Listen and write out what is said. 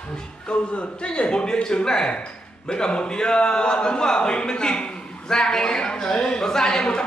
Câu giờ thế nhỉ? Một đĩa trứng này, với cả một đĩa đúng là mấy thịt rang anh ấy. Nó ra cho 100.